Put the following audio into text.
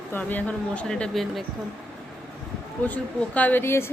তো আমি এখন মশারিটা বের, অনেকক্ষণ প্রচুর পোকা বেরিয়েছে।